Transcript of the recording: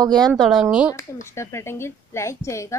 പുകയാൻ തുടങ്ങി. ഇഷ്ടപ്പെട്ടെങ്കിൽ ലൈക്ക് ചെയ്യുക.